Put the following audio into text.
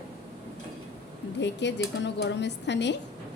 ঢেকে যে কোনো গরম স্থানে।